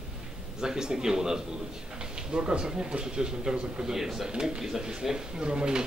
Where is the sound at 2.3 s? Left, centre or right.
Right; by 4.3 s centre.